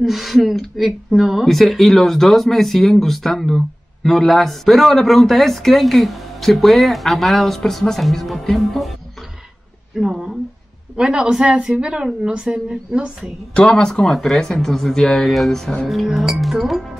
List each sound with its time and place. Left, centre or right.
0.0 s speech: centre
9.9 s a woman's voice: centre
13.6 s speech: centre